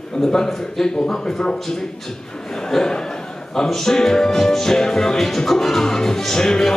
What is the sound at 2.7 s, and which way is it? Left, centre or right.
Music, centre.